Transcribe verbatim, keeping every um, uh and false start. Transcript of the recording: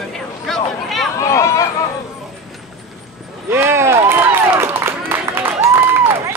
Yeah!